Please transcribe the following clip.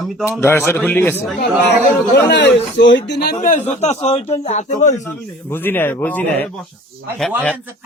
Drawer খুলে গেছে। শহীদ দিন জুতা শহীদ হাতে লইছি। বুঝি নাই, বুঝি নাই। হ্যাঁ।